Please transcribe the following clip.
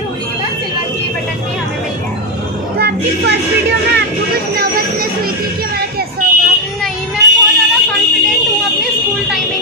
होने के बाद silver play button भी हमें मिल गया। तो आपकी फर्स्ट वीडियो में आपको कुछ नर्वसनेस हुई थी कि हमारा कैसा होगा? नहीं, मैं बहुत ज़्यादा कॉन्फिडेंट हूँ अपने स्कूल टाइमिंग।